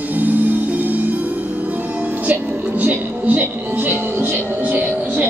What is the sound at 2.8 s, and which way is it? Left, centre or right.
Speech, right.